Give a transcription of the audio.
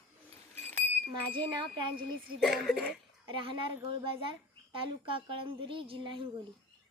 माझे नाव प्रांजली श्रीधर आंबुरे, राहणार गौळबाजार, तालुका कळमनुरी, जिल्हा हिंगोली.